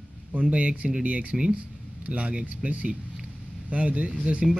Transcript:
1 by x into dx means log x plus c. அதாவது is a simple.